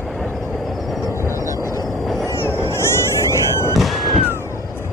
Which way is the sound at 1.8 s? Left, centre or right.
Centre.